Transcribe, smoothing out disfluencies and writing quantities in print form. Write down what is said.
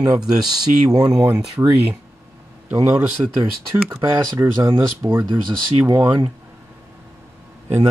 Of this C113, you'll notice that there's two capacitors on this board. There's a C1 and